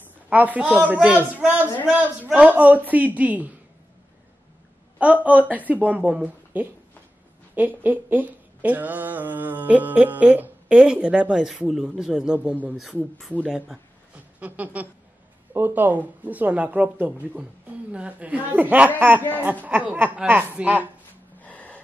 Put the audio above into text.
Outfit of the day. Rubs, rubs, rubs, rubs. OOTD. Oh, I see bomb bomb. Eh, eh, eh, eh, eh, eh, eh, eh, eh. Your diaper is full. Oh. This one is not bomb bomb. It's full, full diaper. Oh, this one a crop top. Oh, I see.